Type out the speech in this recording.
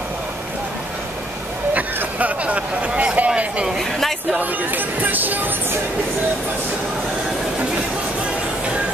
Nice.